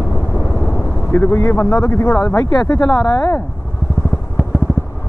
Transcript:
ये देखो ये बंदा तो किसी को उड़ा, भाई कैसे चला रहा है।